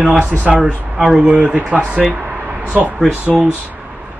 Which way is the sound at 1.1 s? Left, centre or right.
Right.